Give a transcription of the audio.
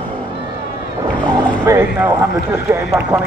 Big no-hander just getting back on.